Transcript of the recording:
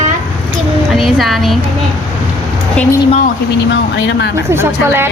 อันนี้จ้านี่ เค้กมินิมอลเค้กมินิมอลอันนี้เรามาแบบ คือช็อกโกแลต